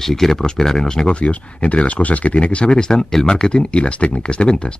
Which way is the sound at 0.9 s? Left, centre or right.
Centre.